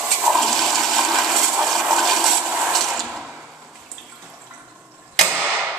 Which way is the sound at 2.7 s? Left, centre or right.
Centre.